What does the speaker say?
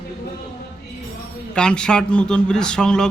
কানসাট নতুন ব্রিজ সংলগ্ন।